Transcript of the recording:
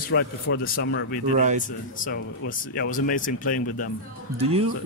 Right before the summer we did it, so it was amazing playing with them. Do you